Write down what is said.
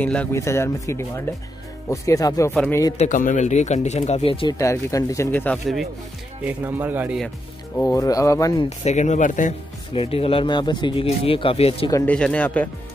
3,20,000 में इसकी डिमांड है, उसके हिसाब से ऑफर में ये इतने कम में मिल रही है। कंडीशन काफ़ी अच्छी है, टायर की कंडीशन के हिसाब से भी एक नंबर गाड़ी है। और अब अपन सेकंड में बढ़ते हैं। स्लेटी कलर में यहाँ पे सुजुकी की काफ़ी अच्छी कंडीशन है यहाँ पे।